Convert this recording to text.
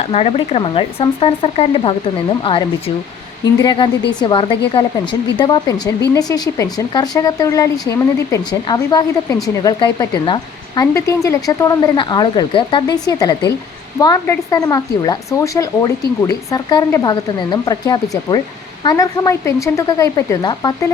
നടപടിക്രമങ്ങൾ സംസ്ഥാന സർക്കാരിന്റെ ഭാഗത്തു നിന്നും ആരംഭിച്ചു. ഇന്ദിരാഗാന്ധി ദേശീയ വാർദ്ധക്യകാല പെൻഷൻ, വിധവാ പെൻഷൻ, ഭിന്നശേഷി പെൻഷൻ, കർഷക തൊഴിലാളി ക്ഷേമനിധി പെൻഷൻ, അവിവാഹിത പെൻഷനുകൾ കൈപ്പറ്റുന്ന 55 ലക്ഷത്തോളം വരുന്ന ആളുകൾക്ക് തദ്ദേശീയ തലത്തിൽ വാർഡ് അടിസ്ഥാനമാക്കിയുള്ള സോഷ്യൽ ഓഡിറ്റിംഗ് കൂടി സർക്കാരിന്റെ ഭാഗത്തു നിന്നും പ്രഖ്യാപിച്ചപ്പോൾ അനർഹമായി പെൻഷൻ തുക കൈപ്പറ്റുന്ന 10.